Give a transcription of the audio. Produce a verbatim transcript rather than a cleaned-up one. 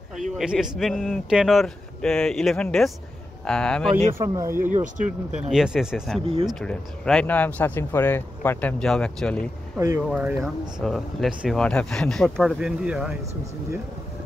Are you? It's, it's been ten or uh, eleven days. Uh, I'm a new Oh, you're from uh, you're a student then? Are you? Yes, yes, yes. I'm C B U? a student. Right now I'm searching for a part-time job actually. Are you? Where are you? So let's see what happened. What part of India? I assume it's India.